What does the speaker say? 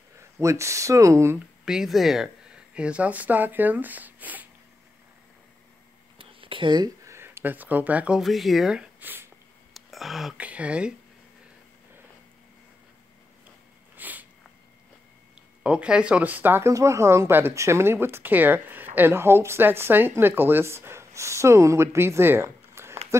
Would soon be there. Here's our stockings. Okay, let's go back over here. Okay. Okay, so the stockings were hung by the chimney with care in hopes that St. Nicholas soon would be there. The